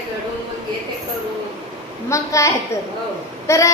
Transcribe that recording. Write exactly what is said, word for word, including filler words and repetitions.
घडून मग घेते करून. मग काय तर. हो. तर.